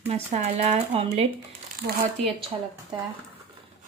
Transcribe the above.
मसाला omelette बहुत ही अच्छा लगता है।